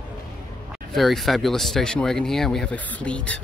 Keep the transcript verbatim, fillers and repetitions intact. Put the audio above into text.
Very fabulous station wagon here, and we have a fleet.